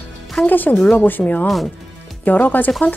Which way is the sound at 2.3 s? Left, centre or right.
Left.